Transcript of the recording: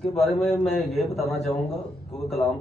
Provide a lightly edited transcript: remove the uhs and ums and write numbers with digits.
के बारे में मैं ये बताना चाहूँगा, क्योंकि कलाम।